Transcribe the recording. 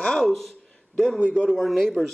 House, then we go to our neighbors.